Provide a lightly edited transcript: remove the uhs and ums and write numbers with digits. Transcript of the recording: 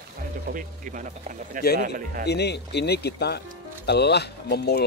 Pak Jokowi gimana Pak tanggapannya Ya, setelah melihat? Ini kita telah memulai.